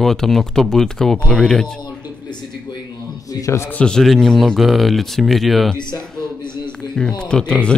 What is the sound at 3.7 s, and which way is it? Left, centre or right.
Speech, centre.